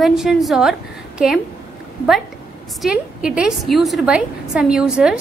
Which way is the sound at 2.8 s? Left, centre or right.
Centre.